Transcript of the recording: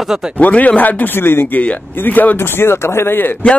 Warniyo, maxaa dugsi laydin geeyaa? Idinkaaba dugsiyada qarxinaye. Yaa.